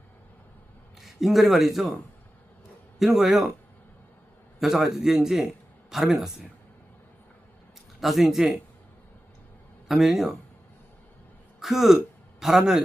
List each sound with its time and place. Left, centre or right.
1.0 s speech: centre
3.0 s a man's voice: centre
4.6 s a man's voice: centre
8.0 s speech: centre
9.9 s speech: centre
11.6 s a man's voice: centre